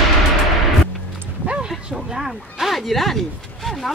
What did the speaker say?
Shoga yangu. Ah, jirani.